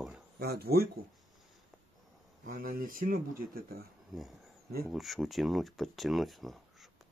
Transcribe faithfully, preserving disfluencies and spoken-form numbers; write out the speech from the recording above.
А, двойку? Она не сильно будет это? Не. Не? Лучше утянуть, подтянуть. Но.